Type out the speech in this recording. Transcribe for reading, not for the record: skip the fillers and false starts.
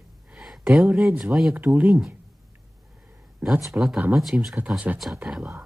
Tev redz, vajag tūliņ. Dace platām acīm skatās vecātēvā.